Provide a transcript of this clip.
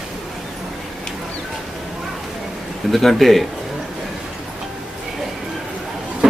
ఎందుకంటే.